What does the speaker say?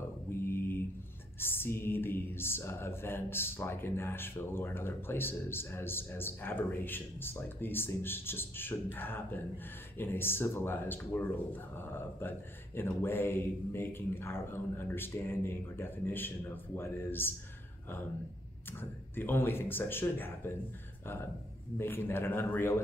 We see these events like in Nashville or in other places as aberrations, like these things just shouldn't happen in a civilized world, but in a way making our own understanding or definition of what is the only things that should happen, making that an unrealistic.